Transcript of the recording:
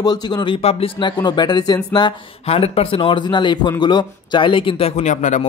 বলছি, কোনো রিপাবলিশ না, কোনো ব্যাটারি চেঞ্জ না, 100% অরিজিনাল এই ফোনগুলো। চাইলেই কিন্তু এখনই আপনারা।